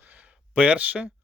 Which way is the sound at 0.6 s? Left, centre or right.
Right.